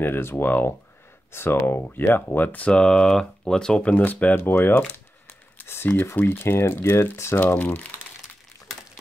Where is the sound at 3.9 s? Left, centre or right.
Left.